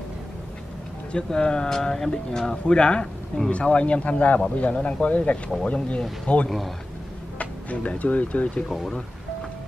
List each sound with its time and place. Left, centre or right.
1.1 s speech: left
8.6 s speech: centre